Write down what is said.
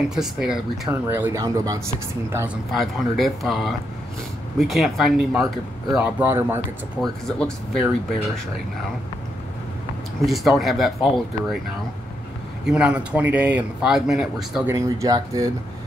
Anticipate a return rally down to about 16,500 if we can't find any market or broader market support, because it looks very bearish right now. We just don't have that follow through right now. Even on the 20-day and the 5-minute, we're still getting rejected.